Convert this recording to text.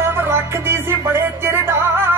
رکھدی سی بڑے چر دا۔